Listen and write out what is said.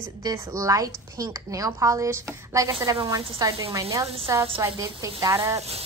This light pink nail polish. Like I said, I've been wanting to start doing my nails and stuff, so I did pick that up.